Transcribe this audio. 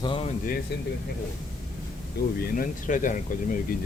이제 샌딩을 하고 요 위에는 칠하지 않을 거지만 여기 이제.